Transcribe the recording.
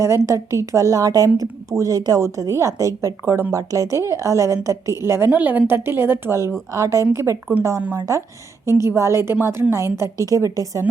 11:30, 12 ఆ టైంకి పూజ అయితే అవుతుంది. అత్తయ్యకి పెట్టుకోవడం బట్టలు అయితే 11:30, 11, 11:30 లేదా 12 ఆ టైంకి పెట్టుకుంటాం అనమాట. ఇంక ఇవాళ అయితే మాత్రం 9:30కే పెట్టేశాను.